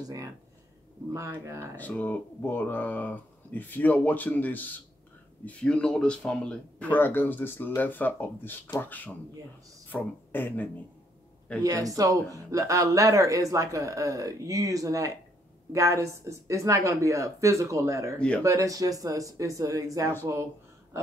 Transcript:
In. My God. So, but if you are watching this, if you know this family, pray against this letter of destruction from enemy. Yeah, so a letter is like a you using that. God is, it's not going to be a physical letter, but it's just it's an example.